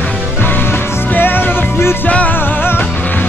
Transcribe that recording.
Scared of the future.